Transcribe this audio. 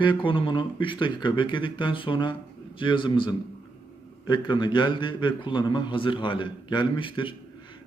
P konumunu 3 dakika bekledikten sonra cihazımızın ekranı geldi ve kullanıma hazır hale gelmiştir.